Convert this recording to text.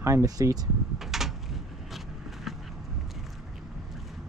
Behind the seat.